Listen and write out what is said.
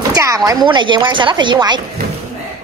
Chà, ngoại mua này về ngoại ăn xà lách thì gì ngoại?